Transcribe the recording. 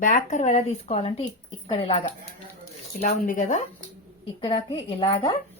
Back curve ఎలా తీసుకోవాలంటే ఇక్కడ ఇలాగా ఇలా ఉంది కదా, ఇక్కడకి ఇలాగా.